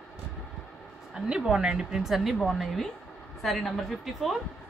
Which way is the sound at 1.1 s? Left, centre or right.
Centre.